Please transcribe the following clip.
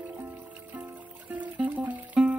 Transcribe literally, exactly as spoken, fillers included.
(no speech)